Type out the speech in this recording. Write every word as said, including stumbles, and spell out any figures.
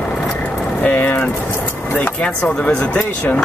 And they canceled the visitation.